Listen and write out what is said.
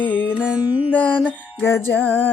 Nandana Gaja.